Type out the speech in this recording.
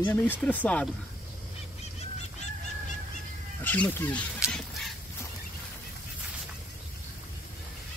É meio estressado. Filma aqui ele.